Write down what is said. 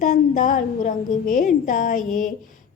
தந்தால் உறங்குவேன் தாயே.